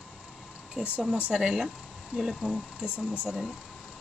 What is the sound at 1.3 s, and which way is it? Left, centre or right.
Speech, centre.